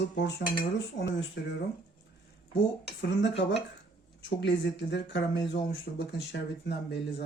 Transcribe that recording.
Porsiyonluyoruz, onu gösteriyorum. Bu fırında kabak çok lezzetlidir. Karamelize olmuştur. Bakın şerbetinden belli zaten.